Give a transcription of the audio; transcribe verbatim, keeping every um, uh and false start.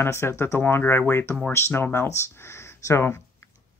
Benefit that the longer I wait, the more snow melts. So.